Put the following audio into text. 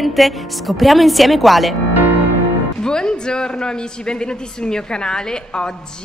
Scopriamo insieme quale. Buongiorno amici, benvenuti sul mio canale. Oggi